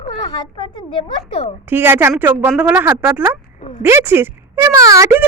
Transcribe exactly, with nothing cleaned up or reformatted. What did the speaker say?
হাত পাতে দেবো তো। ঠিক আছে, আমি চোখ বন্ধ করলে হাত পাতলাম। দিয়েছিস? এ মা, আটি।